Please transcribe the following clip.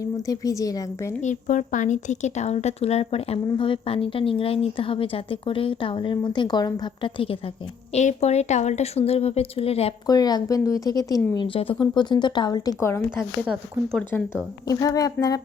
মধ্যে ভিজিয়ে রাখবেন। এরপর পানি থেকে টাওয়ালটা তোলার পর এমনভাবে পানিটা নিংড়ায় নিতে হবে যাতে করে টাওয়ালের মধ্যে গরম ভাবটা থেকে থাকে। এরপরে টাওয়ালটা সুন্দরভাবে চুলে র্যাপ করে রাখবেন 2 থেকে 3 মিনিট, যতক্ষণ পর্যন্ত টাওয়ালটি গরম থাকবে ততক্ষণ পর্যন্ত। এভাবে আপনারা